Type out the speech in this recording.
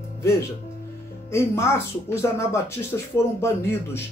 Veja, em março os anabatistas foram banidos.